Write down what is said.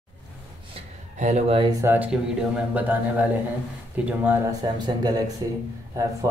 Hello guys, आज के video में हम बताने वाले हैं कि जो हमारा सैमसंग गैलेक्सी F।